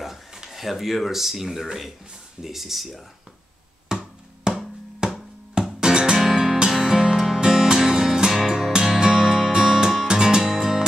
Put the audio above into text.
Have You Ever Seen the Rain dei CCR.